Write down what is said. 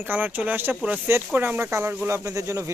Colour চলে আসছে, পুরো সেট করে আমরা কালারগুলো আপনাদের জন্য।